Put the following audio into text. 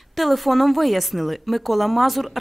Телефоном вияснили, Микола Мазур.